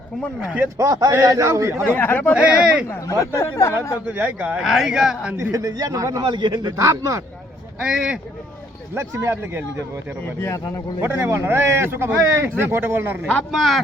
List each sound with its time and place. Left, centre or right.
0.8 s a man's voice: right
2.0 s speech: left
2.3 s speech: centre
2.8 s speech: left
4.0 s speech: centre
4.6 s speech: centre
5.4 s a man's voice: right
6.2 s a man's voice: right
6.8 s a man's voice: right
7.8 s speech: centre
9.0 s speech: right
11.0 s speech: right
13.5 s speech: centre